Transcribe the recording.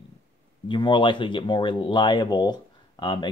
You're more likely to get more reliable.